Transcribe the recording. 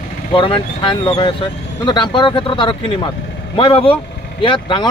Government fine লগাই আছে, কিন্তু ডাম্পাৰৰ ক্ষেত্ৰত আৰক্ষী নিমাত। মই ভাবোঁ ইয়াত ডাঙৰ।